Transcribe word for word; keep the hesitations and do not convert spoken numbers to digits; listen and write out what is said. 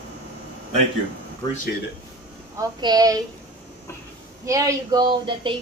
Thank you. Appreciate it. Okay. Here you go. The table.